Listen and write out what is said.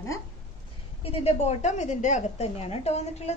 ഇതിന്റെ ബോട്ടം ഇതിന്റെ അകത്ത് തന്നെയാണ് കേട്ടോ വന്നിട്ടുള്ളത്.